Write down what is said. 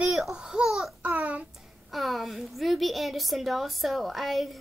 The whole Ruby Anderson doll, so I